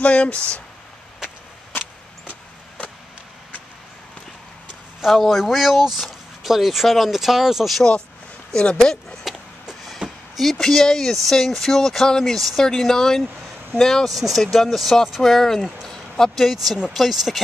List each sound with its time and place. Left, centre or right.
0.0 s speech: left
5.0 s speech: centre
8.5 s speech: centre
9.2 s a sound: centre
10.4 s speech: centre